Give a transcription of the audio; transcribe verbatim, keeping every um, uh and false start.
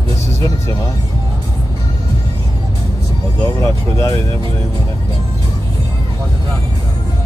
Da se zvrncem, a? Pa dobro, ako David ne bude imao neko. Pa da.